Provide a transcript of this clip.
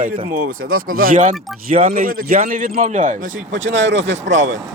Відмовився, да, складаємо. Я не відмовляюсь. Значить, починаю розгляд справи.